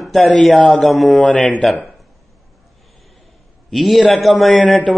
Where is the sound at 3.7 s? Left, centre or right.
Centre.